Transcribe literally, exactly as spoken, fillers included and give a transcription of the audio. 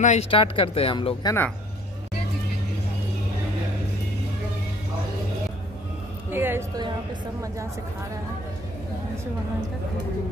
ना स्टार्ट करते हैं हम लोग, है ना। ठीक है, तो यहाँ पे सब मजा से खा रहा है, यहाँ से वहाँ तक।